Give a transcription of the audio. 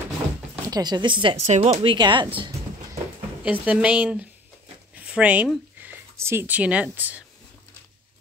Okay, so this is it. So what we get is the main frame seat unit.